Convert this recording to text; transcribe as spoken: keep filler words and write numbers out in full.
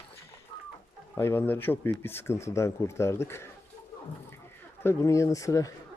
Hayvanları çok büyük bir sıkıntıdan kurtardık. Tabii bunun yanı sıra